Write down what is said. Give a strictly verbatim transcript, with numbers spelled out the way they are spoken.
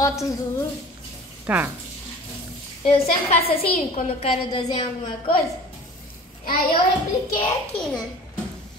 Lotus do Lula. Tá. Eu sempre faço assim quando eu quero desenhar alguma coisa. Aí eu repliquei aqui, né?